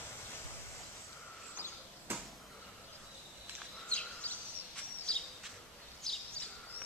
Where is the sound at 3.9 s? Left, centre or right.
Left.